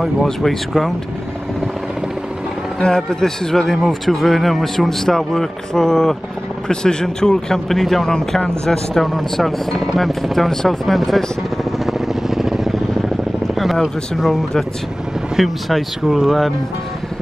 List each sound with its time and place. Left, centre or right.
0.0 s speech: centre
2.8 s a man's voice: centre
3.8 s a man's voice: centre
10.5 s a man's voice: centre
11.8 s vehicle: centre
14.1 s speech: centre